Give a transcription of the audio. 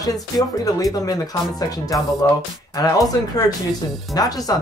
Feel free to leave them in the comment section down below. And I also encourage you to, not just on